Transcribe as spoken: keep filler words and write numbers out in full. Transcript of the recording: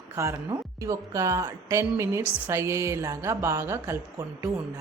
కార్ను. ఈ ఒక్క ten minutes fry అయ్యేలాగా బాగా కలుపుకుంటూ ఉండాలి.